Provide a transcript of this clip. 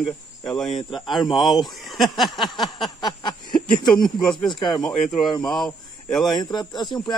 Ela entra armal, que todo mundo gosta de pescar armal, entra o armal, ela entra assim, um punhado.